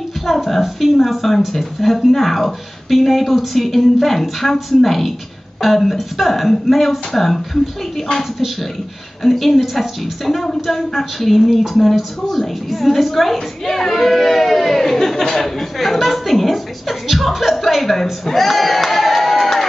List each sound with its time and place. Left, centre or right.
0.3 s a woman's voice: centre
9.2 s a woman's voice: centre
18.2 s a sound: centre